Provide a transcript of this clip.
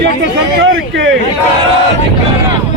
ಸರ್ಕಾರಕ್ಕೆ.